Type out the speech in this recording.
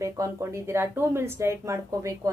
ಬೇಕು ಅನ್ಕೊಂಡಿದ್ದೀರಾ, 2 meals diet ಮಾಡ್ಕೋಬೇಕು.